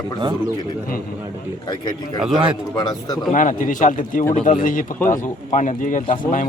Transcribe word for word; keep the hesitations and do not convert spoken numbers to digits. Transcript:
आपण सुरू केले. काही काही ठिकाणी जरा अजून आहेत? मुरबाड असतं ना. नाही ना, ते दिवशी आलते, ती उडीदाचं हे फक्त असं पाण्यात गेलं असं नाही.